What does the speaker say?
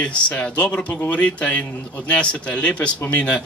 Se dobro pogovorite in odnesete lepe spomine.